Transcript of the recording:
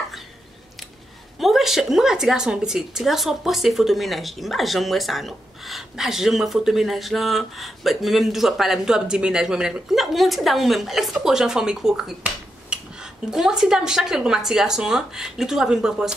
Move chans, mwen wè ti gason pitit, ti gason ap poste foto mennaj li. M pa janm wè sa non. M pa janm wè foto mennaj lan. But mwen menm m toujou ap pale, m toujou ap di mennaj mwen, mennaj mwen. Kounya gon ti dam ou menm, m pral eksplike w jan fanm ipokrit. Gon ti dam chak lè l wè m ak ti gason an, li toujou ap vin pran pòz.